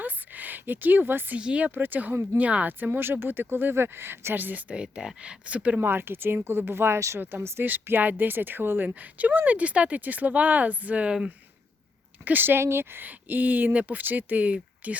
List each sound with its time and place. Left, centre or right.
0.0 s a sound: right
1.4 s speech: centre
1.6 s a woman's voice: right
4.4 s a woman's voice: right
4.7 s speech: centre
5.8 s speech: right
7.6 s a woman's voice: right
12.2 s speech: right
13.1 s a woman's voice: right